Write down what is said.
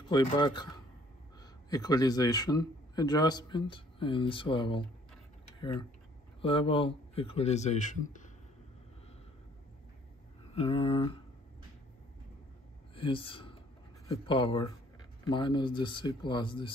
Playback equalization adjustment and it's level here, level equalization. Is the power minus DC plus DC.